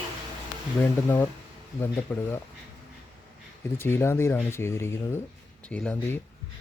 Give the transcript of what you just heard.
വേണ്ടുന്നവർ ബന്ധപ്പെടുക. ഇത് ചീലാന്തിയിലാണ് ചെയ്തിരിക്കുന്നത്. ചീലാന്തി.